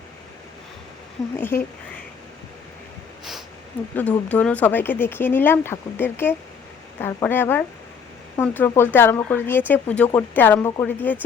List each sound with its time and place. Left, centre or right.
1.4 s speech: centre
3.9 s speech: centre